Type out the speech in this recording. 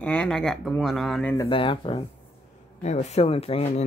And I got the one on in the bathroom. I have a ceiling fan in.